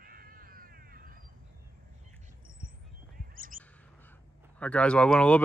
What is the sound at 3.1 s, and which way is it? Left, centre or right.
Bird, right.